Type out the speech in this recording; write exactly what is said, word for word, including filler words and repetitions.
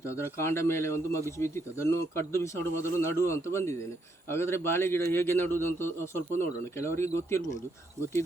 ಅದರ ಕಾಂಡ ಮೇಲೆ ಒಂದು ಮಗುಚಿ ಬಿದ್ದಿತ್ತು. ಅದನ್ನು ಕಡ್ದು ಬಿಸಾಡುವ ಬದಲು ನಡುವ ಅಂತ ಬಂದಿದ್ದೇನೆ. ಹಾಗಾದರೆ ಬಾಳೆ ಗಿಡ ಹೇಗೆ ನಡುವುದು ಅಂತ ಸ್ವಲ್ಪ ನೋಡೋಣ. ಕೆಲವರಿಗೆ ಗೊತ್ತಿರ್ಬೋದು, ಗೊತ್ತಿದ್ದ.